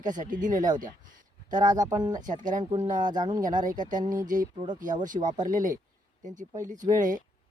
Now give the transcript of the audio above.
पिकासाठी दिलेल्या होत्या. तर आज आपण शेतकऱ्यांकडून जाणून घेणार आहे का त्यांनी जे प्रोडक्ट यावर्षी वापरलेले, त्यांची पहिलीच वेळ आहे.